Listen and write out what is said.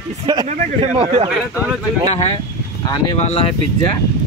है आने वाला है पिज्जा।